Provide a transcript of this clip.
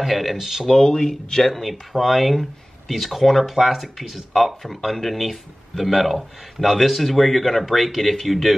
And slowly, gently prying these corner plastic pieces up from underneath the metal. Now this is where you're gonna break it if you do.